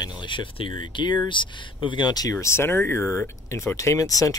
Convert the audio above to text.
Manually shift through your gears. Moving on to your center, your infotainment center.